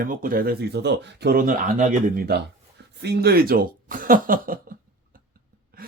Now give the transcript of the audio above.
먹고 잘 살 수 있어서 결혼을 안 하게 됩니다. 싱글족.